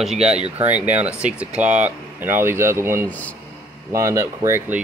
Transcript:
Once you got your crank down at 6 o'clock and all these other ones lined up correctly,